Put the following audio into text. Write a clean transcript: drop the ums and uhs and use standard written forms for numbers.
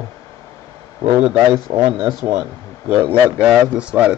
Roll the dice on this one. Good luck, guys. Let's slide it.